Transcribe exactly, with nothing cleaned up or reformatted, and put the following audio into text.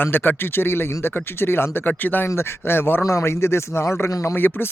அந்த கட்சி சரியில்லை, இந்த கட்சி சரியில்லை, அந்த கட்சி தான் இந்த அஹ், வரணும், நம்ம இந்திய தேசத்தை ஆள்றாங்கன்னு நம்ம எப்படி?